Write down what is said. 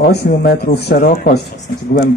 8 metrów szerokość, znaczy